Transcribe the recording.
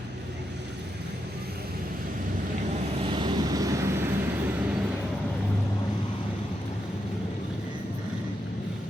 (no speech)